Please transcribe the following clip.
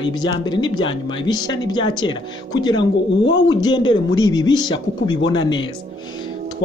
Ibya mbere n'ibya nyuma, ibishya n'ibya kera, kugira ngo wowe ugendere muri ibi bishya kuko ubibona neza.